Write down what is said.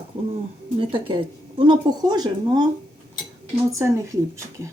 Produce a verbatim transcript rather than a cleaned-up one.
Воно не таке. Воно похоже, але це не хлібчики.